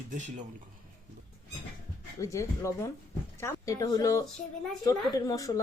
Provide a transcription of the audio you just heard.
দেশি লবণ। ওই যে লবণ, এটা হলো চটপটির মশলা।